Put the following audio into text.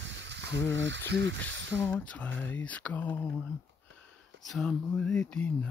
Bryder tyk stor træ i skoven, som ud i din.